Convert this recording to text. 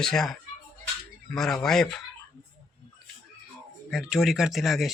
છે આ મારા વાઈફ કંઈક ચોરી કરતી લાગે છે.